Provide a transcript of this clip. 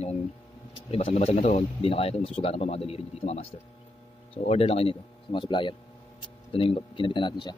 Yung basag na basag na to, hindi na kaya to, masusugatan pa mga daliri dito mga master. So order lang kayo nito sa mga supplier. Ito na yung kinabit na natin siya.